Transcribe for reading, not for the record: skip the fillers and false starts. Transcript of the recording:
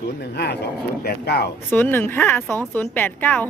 0152089 0152089